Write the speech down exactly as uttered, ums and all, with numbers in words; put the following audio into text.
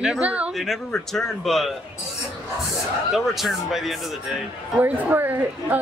Never, they never return, but they'll return by the end of the day. Words for. Uh,